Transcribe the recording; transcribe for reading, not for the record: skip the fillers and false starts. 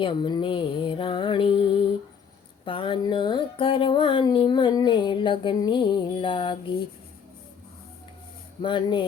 અમને રાણી, પાન કરવાની મને લગની લાગી. મને.